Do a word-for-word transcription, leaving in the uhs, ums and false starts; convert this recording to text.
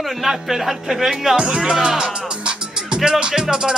No es nada esperar que venga. Que lo que es una para.